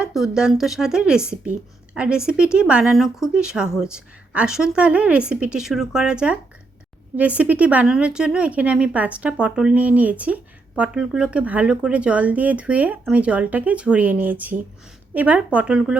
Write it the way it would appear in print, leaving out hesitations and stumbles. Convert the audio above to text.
দুর্দান্ত স্বাদের রেসিপি। আর রেসিপিটি বানানো খুবই সহজ। আসুন তাহলে রেসিপিটি শুরু করা যাক। রেসিপিটি বানানোর জন্য এখানে আমি 5টা পটল নিয়ে নিয়েছি। পটলগুলোকে ভালো করে জল দিয়ে ধুয়ে আমি জলটাকে ঝরিয়ে নিয়েছি। এবার পটলগুলো